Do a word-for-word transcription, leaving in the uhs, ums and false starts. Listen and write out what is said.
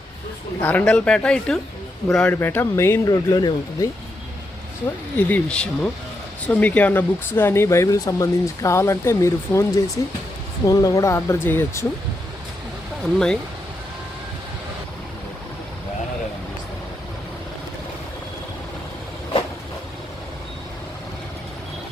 అరండల్పేట ఇటు బ్రాడ్పేట మెయిన్ రోడ్లోనే ఉంటుంది. సో ఇది విషయము. సో మీకు ఏమన్నా బుక్స్ కానీ బైబిల్ సంబంధించి కావాలంటే మీరు ఫోన్ చేసి ఫోన్లో కూడా ఆర్డర్ చేయొచ్చు. అన్నయ్య. బ్యానర్ ఏమైనా తీస్తారా?